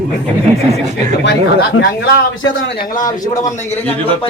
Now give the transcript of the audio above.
ഞങ്ങളെ ആവശ്യം അതാണ്. ഞങ്ങളെ ആവശ്യം ഇവിടെ വന്നെങ്കിൽ ഞങ്ങൾ.